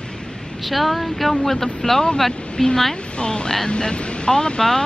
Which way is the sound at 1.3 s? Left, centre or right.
Left.